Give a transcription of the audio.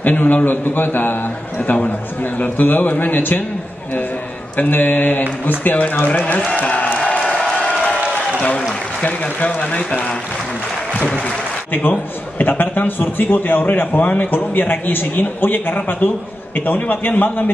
Ez nun lau lortuko eta bueno, azkenean lortu dugu hemen etxen, jende guzti hauen aurren, ez, eta bueno, eskerrik asko danai eta bueno, oso pozik. Eta bertan zortzikote aurrera joan, kolonbiarrak ihes egin, horiek harrapatu, eta une batean maldan.